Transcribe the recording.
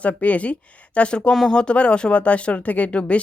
পেয়েছি। 400-র কমও হতে পারে অথবা 400-র থেকে একটু বেশি।